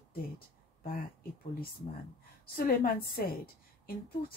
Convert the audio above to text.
dead by a policeman. Suleiman said in